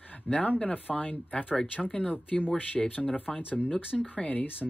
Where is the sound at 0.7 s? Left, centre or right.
Left.